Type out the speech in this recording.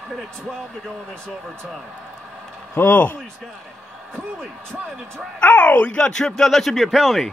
Minute 12 to go in this overtime. Oh. Cooley's got it. Cooley trying to drag. Oh, he got tripped up. That should be a penalty.